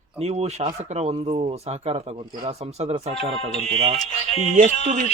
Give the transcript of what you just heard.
ನೀವು ಶಾಸಕರ ಒಂದು ಸಹಕಾರ ತಗೊಂತೀರಾ, ಸಂಸದರ ಸಹಕಾರ ತಗೊಂತೀರಾ? ಈ ಎಷ್ಟು ರೀತಿ?